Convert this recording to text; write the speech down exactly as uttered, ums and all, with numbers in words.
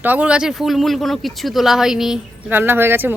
টগর গাছের ফুলমূল কোনো কিচ্ছু তোলা হয়নি, রান্না হয়ে গেছে।